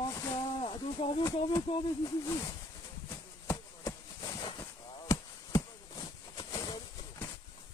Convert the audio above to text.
Hadi.